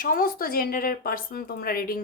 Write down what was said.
সমস্ত জেন্ডারের পার্সন তোমরা রিডিং।